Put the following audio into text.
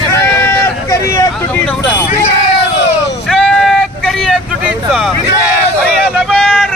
शेतकरी एकजुटीचा, शेतकरी एकजुटीचा. लबर.